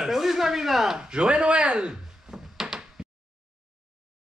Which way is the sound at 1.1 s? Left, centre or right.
Right.